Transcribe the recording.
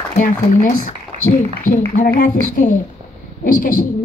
Ángeles? Sí, la verdad es que sí.